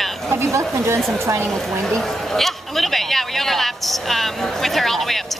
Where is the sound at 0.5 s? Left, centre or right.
Right.